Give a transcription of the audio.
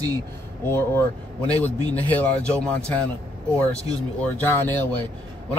Or when they was beating the hell out of Joe Montana, or excuse me, or John Elway. When